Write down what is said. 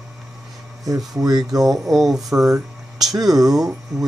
If we go over 2,